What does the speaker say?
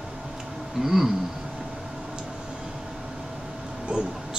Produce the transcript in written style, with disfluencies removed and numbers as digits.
Mmm. Whoa.